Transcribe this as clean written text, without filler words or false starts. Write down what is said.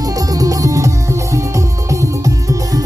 (no speech)